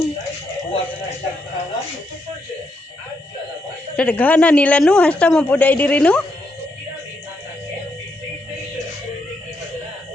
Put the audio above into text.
Daghana nila no, hasta man pud ay diri no.